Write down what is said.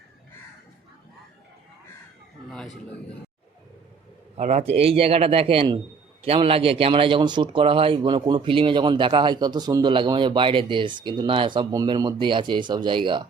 আর হচ্ছে এই জায়গাটা দেখেন কেমন লাগে, ক্যামেরায় যখন শ্যুট করা হয়, মানে কোনো ফিল্মে যখন দেখা হয় কত সুন্দর লাগে, মানে বাইরের দেশ, কিন্তু না, সব বোম্বের মধ্যেই আছে এইসব জায়গা।